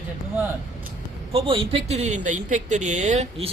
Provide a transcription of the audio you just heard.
제품은 코보 임팩트 드릴입니다. 임팩트 드릴.